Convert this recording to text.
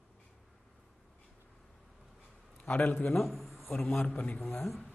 அடையாளத்துக்குன்னா ஒரு மார்க் பண்ணிக்கோங்க.